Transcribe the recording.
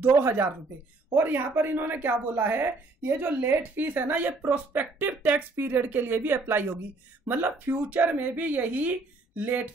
2000 रुपए। और यहाँ पर इन्होंने क्या बोला है, ये जो लेट फीस है ना, ये prospective tax period के लिए भी अप्लाई होगी, मतलब फ्यूचर में भी यही लेट।